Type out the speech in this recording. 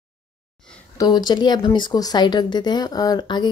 तो चलिए अब हम इसको साइड रख देते हैं और आगे।